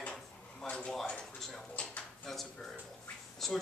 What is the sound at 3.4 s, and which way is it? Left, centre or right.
Speech, centre.